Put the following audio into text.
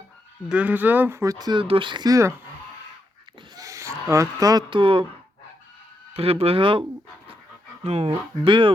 держав оці дошки, а тато прибирав, ну, бив.